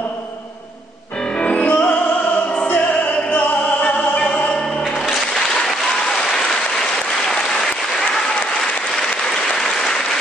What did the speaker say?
Навсегда.